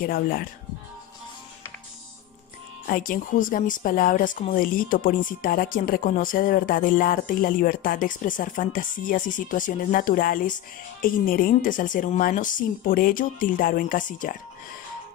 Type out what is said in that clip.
Quiera hablar. Hay quien juzga mis palabras como delito por incitar a quien reconoce de verdad el arte y la libertad de expresar fantasías y situaciones naturales e inherentes al ser humano sin por ello tildar o encasillar.